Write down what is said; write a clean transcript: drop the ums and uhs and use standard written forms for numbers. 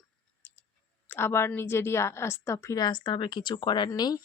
আবার নিজেরই ফিরে আসতে হবে, কিছু করার নেই।